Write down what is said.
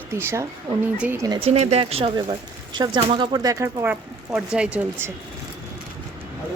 তিশা ও নিজেই কিনেছে। নে দেখ সব, এবার সব জামা কাপড় দেখার পর্যায়ে চলছে।